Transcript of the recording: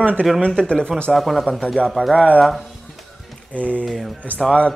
Anteriormente el teléfono estaba con la pantalla apagada, estaba